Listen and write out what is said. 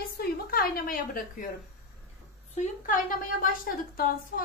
Ve suyumu kaynamaya bırakıyorum. Suyum kaynamaya başladıktan sonra